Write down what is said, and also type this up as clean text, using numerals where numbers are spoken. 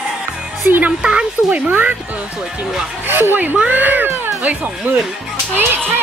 สีน้ำตาลสวยมาก เออ สวยจริงว่ะ สวยมาก เฮ้ย 20,000 เฮ้ย ใช่